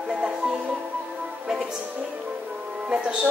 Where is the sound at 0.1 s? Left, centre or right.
Centre.